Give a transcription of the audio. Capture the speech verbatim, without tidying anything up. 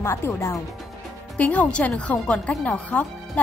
Mã Tiểu Đào. Kính Hồng Trần không còn cách nào khác là.